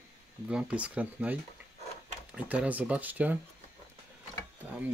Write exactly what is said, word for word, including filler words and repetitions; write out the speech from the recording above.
w lampie skrętnej. I teraz zobaczcie, tam.